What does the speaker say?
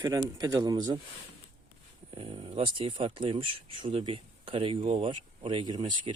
Fren pedalımızın lastiği farklıymış. Şurada bir kare yuva var. Oraya girmesi gerekiyor.